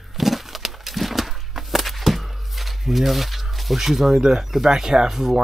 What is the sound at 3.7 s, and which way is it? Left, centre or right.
Speech, centre.